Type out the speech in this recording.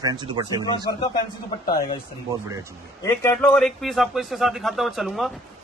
Fancy दुपट्टे sequence work का fancy दुपट्टा आएगा इस तरीके। बहुत बढ़िया चीज है। एक कैटलॉग और एक पीस आपको इसके साथ दिखाता हुआ चलूंगा।